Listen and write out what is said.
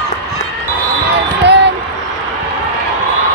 Madison.